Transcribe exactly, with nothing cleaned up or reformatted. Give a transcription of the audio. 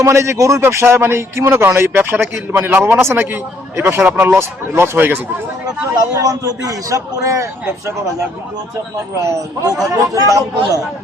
মানে যে গরুর ব্যবসায় মানে কি মনে করেন, এই ব্যবসাটা কি মানে লাভবান আছে নাকি এই ব্যবসাটা আপনার লস লস হয়ে গেছে? ব্যবসা লাভবান যদি হিসাব করে ব্যবসা করা যায়, কিন্তু হচ্ছে আপনার আহ, গোখাদ্যের যে দামগুলো।